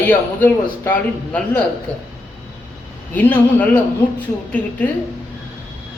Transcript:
ஐயா முதல்வர் ஸ்டாலின் நல்லா இருக்கார். இன்னமும் நல்லா மூச்சு விட்டுக்கிட்டு.